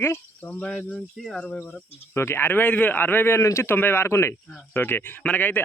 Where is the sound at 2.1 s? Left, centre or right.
Left.